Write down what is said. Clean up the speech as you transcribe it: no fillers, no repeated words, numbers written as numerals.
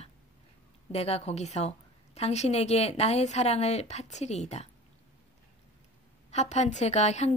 내가 거기서 당신에게 나의 사랑을 바치리이다. 합환채가.